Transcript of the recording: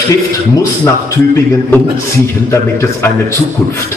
Stift muss nach Tübingen umziehen, damit es eine Zukunft.